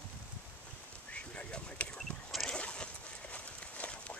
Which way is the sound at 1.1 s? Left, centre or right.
Left.